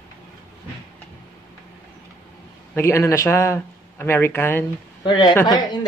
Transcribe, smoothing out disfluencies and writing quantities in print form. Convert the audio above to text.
Naging ano na siya, American. Correct. Ay, hindi.